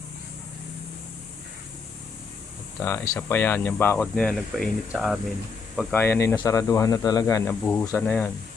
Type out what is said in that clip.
At isa pa yan, yung bakod na yan, nagpainit sa amin. Pagka yan ay nasaraduhan na talaga, nabuhusan na yan.